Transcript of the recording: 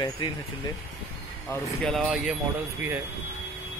बेहतरीन है चूल्हे। और उसके अलावा ये मॉडल्स भी है।